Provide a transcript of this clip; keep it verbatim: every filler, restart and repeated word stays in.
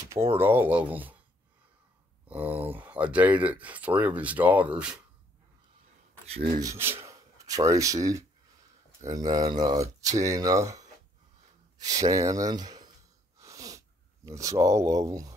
Support all of them. Uh, I dated three of his daughters. Jesus. Tracy, and then uh, Tina, Shannon. That's all of them.